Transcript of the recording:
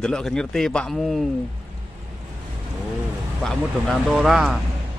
Delok kan ngerti pakmu. Oh, pakmu dong kantor ora.